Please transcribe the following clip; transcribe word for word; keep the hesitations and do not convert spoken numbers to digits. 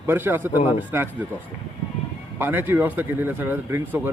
बरेचसे असं त्यांना आम्ही स्नॅक्स देत असतो. पाण्याची व्यवस्था केलेली आहे, सगळ्या ड्रिंक्स वगैरे.